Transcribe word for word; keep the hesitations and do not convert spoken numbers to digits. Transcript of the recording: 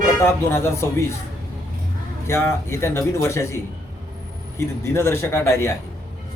प्रताप दोन हजार सव्वीस ह्या येत्या नवीन वर्षाची ही दिनदर्शिका डायरी आहे.